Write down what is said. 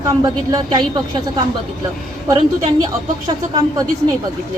काम बघितलं, त्याही पक्षाचं काम बघितलं, परंतु त्यांनी अपक्षाचं काम कधीच नाही बघितले.